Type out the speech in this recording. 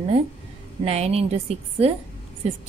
9 into 6 50.